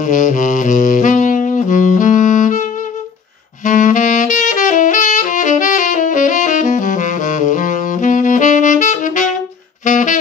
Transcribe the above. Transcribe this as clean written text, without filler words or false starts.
(no speech)